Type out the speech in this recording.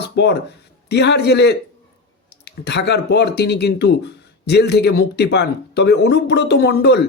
পর তিহার জেলে থাকার পর তিনি কিন্তু জেল থেকে মুক্তি পান। তবে অনুব্রত মণ্ডল।